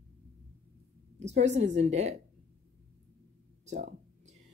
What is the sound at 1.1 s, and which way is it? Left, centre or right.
Speech, right.